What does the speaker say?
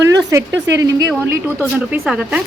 Full set ಸೇರಿ ನಿಮಗೆ only ₹2000 ಆಗುತ್ತೆ.